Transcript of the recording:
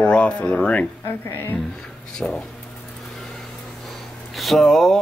Off of the ring. Okay. So.